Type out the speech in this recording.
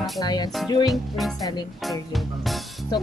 Clients during pre-selling period. So,